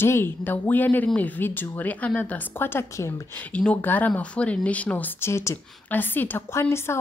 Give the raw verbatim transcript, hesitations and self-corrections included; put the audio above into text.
Ndauya nerimwe vhidhiyo reanother squatter camp inogara maforeign nationals chete, asi takwanisa.